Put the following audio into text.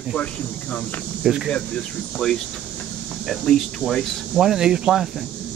The question becomes, we've had this replaced at least twice. Why didn't they use plastic?